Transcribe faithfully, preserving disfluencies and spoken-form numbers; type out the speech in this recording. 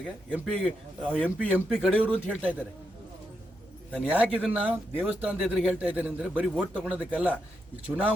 M P M P M P ಕಡೆಯವರು ಅಂತ ಹೇಳ್ತಾ ಇದ್ದಾರೆ. ನಾನು ಯಾಕೆ ಇದನ್ನ ದೇವಸ್ಥಾನದ ಎದುರಿಗೆ ಹೇಳ್ತಾ ಇದ್ದೇನೆ ಅಂದರೆ, ಬರೀ ವೋಟ್ ತಗೊಳೋದಕ್ಕಲ್ಲ, ಈ ಚುನಾವಣೆ.